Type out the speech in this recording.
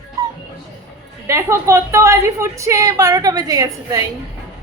দেখো কত বাজি ফুটছে, 12টা বেজে গেছে তাই।